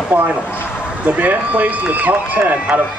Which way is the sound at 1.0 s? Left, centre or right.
Right.